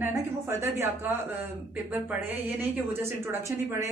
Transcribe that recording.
है ना कि वो फर्दर भी आपका पेपर पढ़े, ये नहीं कि वो जस्ट इंट्रोडक्शन ही पढ़े।